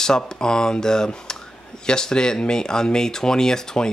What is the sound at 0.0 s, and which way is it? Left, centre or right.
Speech, centre.